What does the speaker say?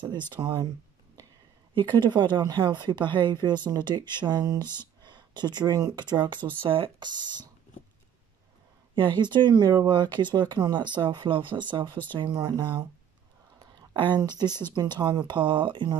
At this time. He could have had unhealthy behaviours and addictions to drink, drugs or sex. Yeah, he's doing mirror work. He's working on that self-love, that self-esteem right now. And this has been time apart, you know.